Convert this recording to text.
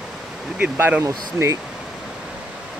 You get bite on no snake.